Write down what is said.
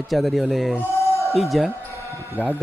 Tadi oleh Ijal gagal.